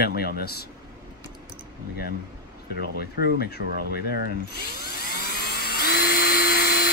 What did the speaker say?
Gently on this. And again, fit it all the way through, make sure we're all the way there, and